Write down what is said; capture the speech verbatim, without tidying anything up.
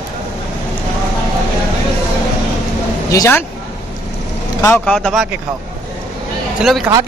जीशान खाओ खाओ, दबा के खाओ। चलो अभी खा।